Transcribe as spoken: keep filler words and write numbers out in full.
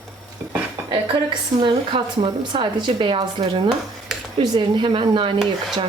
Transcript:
E, kara kısımlarını katmadım. Sadece beyazlarını. Üzerine hemen nane yakacağım.